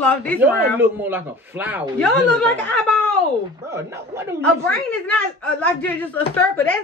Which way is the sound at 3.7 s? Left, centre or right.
Centre.